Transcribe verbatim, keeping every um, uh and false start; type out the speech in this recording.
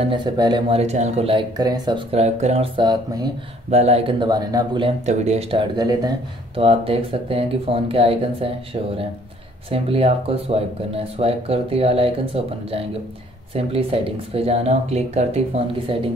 करने से पहले हमारे चैनल को लाइक करें, सब्सक्राइब करें और साथ में ही बेल आइकन दबाना ना भूलें। तो वीडियो स्टार्ट कर लेते हैं। तो आप देख सकते हैं कि फ़ोन के आइकन्स हैं, शो हो रहे हैं। सिंपली आपको स्वाइप करना है, स्वाइप करते ही all icons open हो जाएंगे। सिंपली सेटिंग्स पे जाना और क्लिक करते ही फ़ोन की सेटिंग।